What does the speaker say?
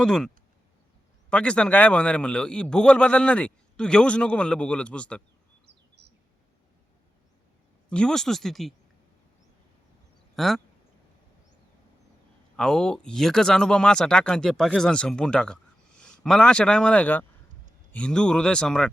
मधून पाकिस्तान गायब होणार आहे म्हणलं. ही भूगोल बदलणार आहे, तू घेऊच नको म्हणलं भूगोलच पुस्तक. ही वस्तुस्थिती. हां, अहो एकच अनुभव मासा टाका आणि ते पाकिस्तान संपून टाका. मला अशा टायमाला आहे का हिंदू हृदय सम्राट.